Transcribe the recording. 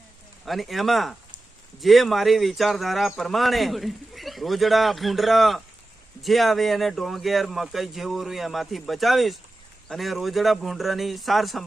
અને એમાં જે મારી વિચારધારા પ્રમાણે રોજડા ભૂંડરા જે આવે એને ડોંગેર મકઈ જેવું એમાંથી બચાવીશ અને રોજડા ભૂંડરાની સાર.